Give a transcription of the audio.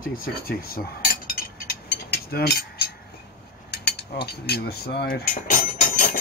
15/16, so it's done. Off to the other side.